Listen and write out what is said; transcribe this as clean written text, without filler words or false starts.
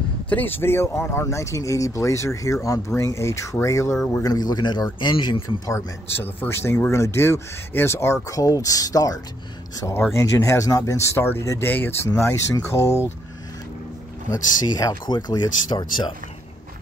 Today's video on our 1980 Blazer here on Bring a Trailer, we're going to be looking at our engine compartment. So the first thing we're going to do is our cold start. So our engine has not been started today. It's nice and cold. Let's see how quickly it starts up.